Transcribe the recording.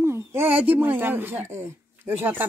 Mãe. É, de manhã. Eu já estava.